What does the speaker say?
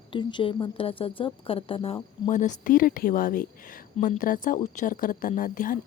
मृत्युंजय मंत्राचा जप करताना मन स्थिर ठेवावे. मंत्राचा उच्चार करताना ध्यान.